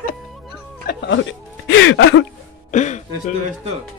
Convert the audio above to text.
यस्तो यस्तो।